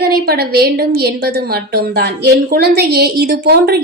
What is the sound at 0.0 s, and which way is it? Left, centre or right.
A woman's voice, right.